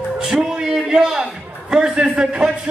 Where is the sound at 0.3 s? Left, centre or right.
Centre.